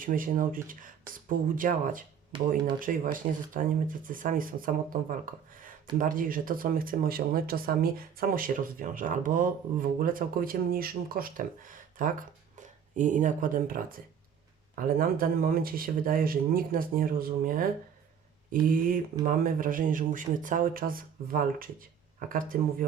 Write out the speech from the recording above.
Musimy się nauczyć współdziałać, bo inaczej właśnie zostaniemy tacy sami z tą samotną walką. Tym bardziej, że to, co my chcemy osiągnąć, czasami samo się rozwiąże albo w ogóle całkowicie mniejszym kosztem, tak? I nakładem pracy. Ale nam w danym momencie się wydaje, że nikt nas nie rozumie i mamy wrażenie, że musimy cały czas walczyć. A karty mówią,